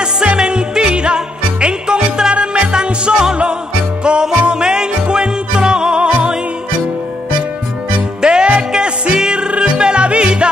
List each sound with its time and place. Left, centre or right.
0.4 s music: right
8.2 s music: right